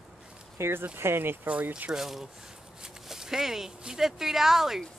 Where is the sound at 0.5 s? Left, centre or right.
Right.